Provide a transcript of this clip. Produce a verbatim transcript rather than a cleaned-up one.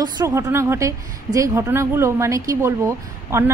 অজস্র ঘটনা ঘটে, যেই ঘটনাগুলো মানে কি বলবো, অন্য।